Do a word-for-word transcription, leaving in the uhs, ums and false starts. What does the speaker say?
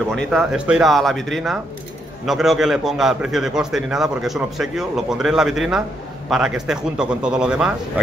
Bonita. Esto irá a la vitrina. No creo que le ponga el precio de coste ni nada porque es un obsequio. Lo pondré en la vitrina para que esté junto con todo lo demás.